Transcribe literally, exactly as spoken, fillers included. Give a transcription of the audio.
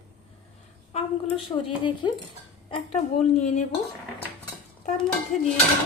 আমগুলো সরিয়ে রেখে একটা বোল নিয়ে নেব। তার মধ্যে দিয়ে দেব।